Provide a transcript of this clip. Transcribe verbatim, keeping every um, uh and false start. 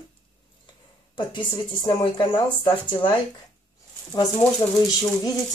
Подписывайтесь на мой канал, ставьте лайк. Возможно, вы еще увидите.